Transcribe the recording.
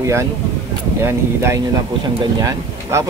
Yan. Ayan, hilahin nyo lang po siyang ganyan. Tapos